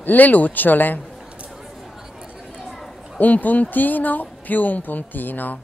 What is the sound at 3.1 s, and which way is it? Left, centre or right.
A man's voice, left.